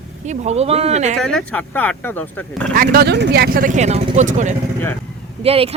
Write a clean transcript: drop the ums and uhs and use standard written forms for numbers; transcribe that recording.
কি ভগবান! খেতে চাইলে 7টা, 8টা, 10টা খেতে। এক ডজন দিয়ে একসাথে খেয়ে নাও কোচ করে। হ্যাঁ। দিয়ে আর।